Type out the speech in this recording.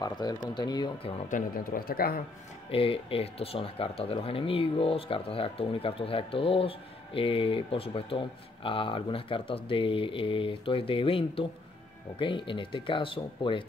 Parte del contenido que van a obtener dentro de esta caja. Estas son las cartas de los enemigos, cartas de acto 1 y cartas de acto 2. Por supuesto, algunas cartas de esto es de evento. Ok, en este caso, por esta